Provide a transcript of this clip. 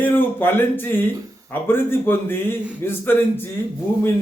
మీరు ఫలించి అభివృద్ధి పొంది విస్తరించి భూమిని.